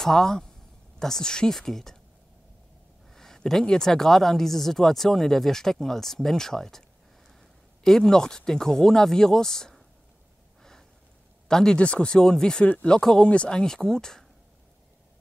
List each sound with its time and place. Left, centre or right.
0.0 s speech: centre
3.1 s speech: centre
7.8 s speech: centre
11.4 s speech: centre
12.6 s speech: left
12.9 s speech: centre